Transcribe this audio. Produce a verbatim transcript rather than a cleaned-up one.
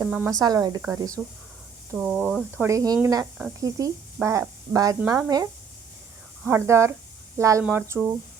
તેમાં મસાલો એડ કરીશું. તો થોડી હિંગ નાખી હતી, બાદમાં મેં હળદર, લાલ મરચું.